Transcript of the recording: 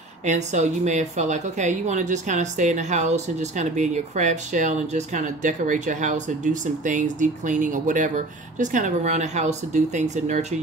And so you may have felt like, okay, you want to just kind of stay in the house and just kind of be in your crab shell and just kind of decorate your house or do some things, deep cleaning or whatever, just kind of around the house to do things to nurture.